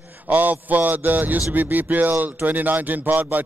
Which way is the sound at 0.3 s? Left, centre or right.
Right.